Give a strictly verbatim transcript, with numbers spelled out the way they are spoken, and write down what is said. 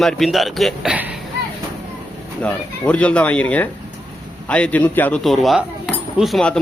மாதிரி பிந்தா இருக்குது. ஒரிஜினல் தான் வாங்கியிருக்கேன். ஆயிரத்தி நூற்றி அறுபத்தோரு ரூபா. புதுசு மாற்ற.